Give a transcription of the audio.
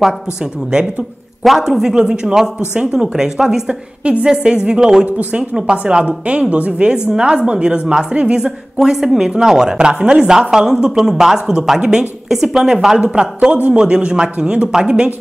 4% no débito, 4,29% no crédito à vista e 16,8% no parcelado em 12 vezes nas bandeiras Master e Visa com recebimento na hora. Para finalizar, falando do plano básico do PagBank, esse plano é válido para todos os modelos de maquininha do PagBank.